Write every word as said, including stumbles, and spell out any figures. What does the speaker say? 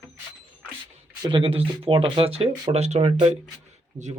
এটা কিন্তু শুধু পটাশ আছে, পটাশটা অনেকটাই জীবন।